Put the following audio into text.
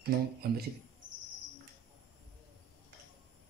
No, भनेपछि।